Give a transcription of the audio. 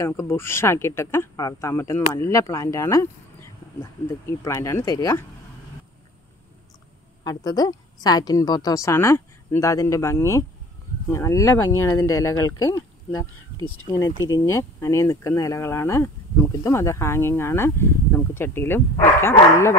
നമുക്ക് ബുഷാക്കിയിട്ടൊക്കെ വളർത്താൻ പറ്റുന്ന നല്ല പ്ലാന്റാണ്. ഇത് ഈ പ്ലാന്റാണ് തരിക. അടുത്തത് സാറ്റിൻ പോത്തോസാണ്. എന്താ അതിന്റെ ഭംഗി, നല്ല ഭംഗിയാണ് ഇതിന്റെ ഇലകൾക്ക്. എന്താ ഇങ്ങനെ തിരിഞ്ഞ് അങ്ങനെ നിൽക്കുന്ന ഇലകളാണ്. നമുക്കിതും അത് ഹാങ്ങിങ് ആണ്. നമുക്ക് ചട്ടിയിലും വയ്ക്കാം. നല്ല.